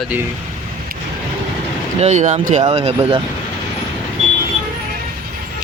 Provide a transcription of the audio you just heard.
જય રામથી આવે છે બધા.